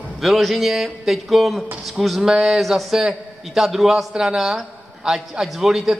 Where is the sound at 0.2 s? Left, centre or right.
Centre.